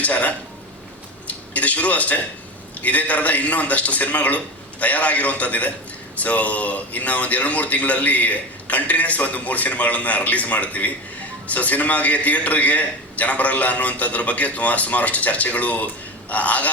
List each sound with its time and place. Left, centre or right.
0.0 s a man's voice: left